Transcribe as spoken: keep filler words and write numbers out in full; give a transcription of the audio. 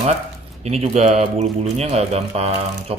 Ini juga bulu-bulunya nggak gampang copot.